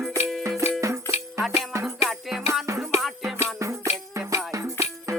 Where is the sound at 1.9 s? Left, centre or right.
Centre.